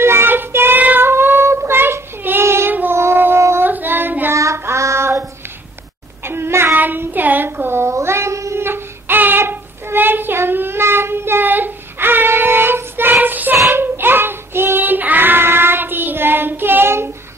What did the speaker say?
Gleich der Ruprecht den großen Sack aus. Mantel, Korinne, Äpfelchen, Mandel, alles das schenkt er den artigen Kind.